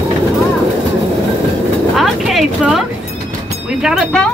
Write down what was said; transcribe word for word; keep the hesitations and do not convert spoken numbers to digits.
Okay, folks, we've got a bone.